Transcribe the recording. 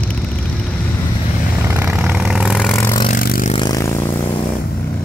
(no speech)